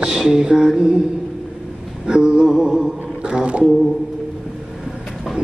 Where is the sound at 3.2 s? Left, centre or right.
Right.